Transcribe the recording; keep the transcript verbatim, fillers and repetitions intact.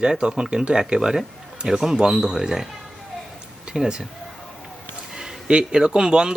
যায় তখন কিন্তু একেবারে এরকম বন্ধ হয়ে যায়, ঠিক আছে। এই এরকম বন্ধ।